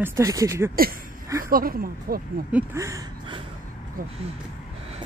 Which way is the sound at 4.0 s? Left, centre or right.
Right.